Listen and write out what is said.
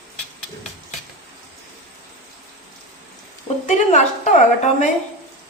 ഒത്തിരി നഷ്ടമാണ് കേട്ടോ അമ്മേ.